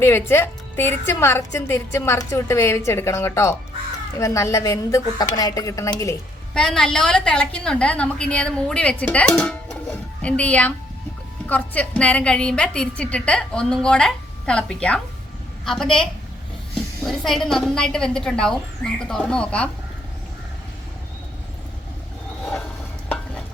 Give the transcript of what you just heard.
വെച്ച് തിരിച്ചും മറിച്ചും തിരിച്ചും മറിച്ചും ഇട്ട് വേവിച്ചെടുക്കണം കേട്ടോ. ഇവൻ നല്ല വെന്ത് കുട്ടപ്പനായിട്ട് കിട്ടണമെങ്കിലേ. അപ്പം അത് നല്ലപോലെ തിളയ്ക്കുന്നുണ്ട്. നമുക്കിനി അത് മൂടി വെച്ചിട്ട് എന്ത് ചെയ്യാം, കുറച്ച് നേരം കഴിയുമ്പോൾ തിരിച്ചിട്ടിട്ട് ഒന്നും കൂടെ തിളപ്പിക്കാം. അപ്പം ദേ ഒരു സൈഡ് നന്നായിട്ട് വെന്തിട്ടുണ്ടാവും. നമുക്ക് തുറന്നു നോക്കാം.